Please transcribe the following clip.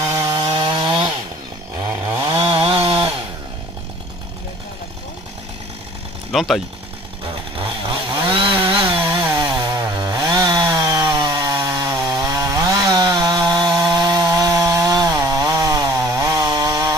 L'entaille.